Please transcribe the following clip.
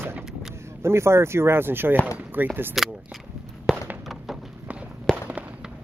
Let me fire a few rounds and show you how great this thing works.